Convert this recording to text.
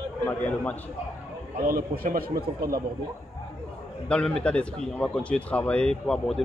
On a gagné le match. Alors le prochain match, comment est-ce qu'on compte l'aborder? Dans le même état d'esprit, on va continuer de travailler pour aborder.